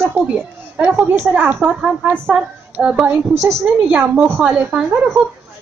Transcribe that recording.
خوبیه، ولی خب یه سری افراد هم هستن با این پوشش، نمی‌گم مخالفن، ولی خب.